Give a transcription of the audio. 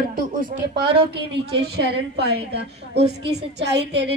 तू उसके परों के नीचे शरण पाएगा। उसकी सच्चाई तेरे।